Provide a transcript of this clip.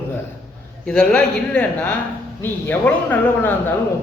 இதெல்லாம் இல்லைன்னா நீ எவ்வளவு நல்லவனாக இருந்தாலும்.